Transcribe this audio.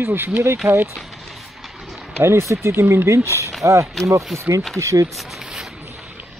Bisschen schwierig heute. Eigentlich sitze ich mit dem Winch. Ah, ich mach das windgeschützt.